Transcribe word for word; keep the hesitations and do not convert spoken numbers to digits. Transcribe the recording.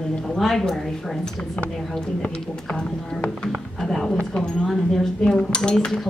At the library, for instance, and they're hoping that people will come and learn about what's going on, and there's, there are ways to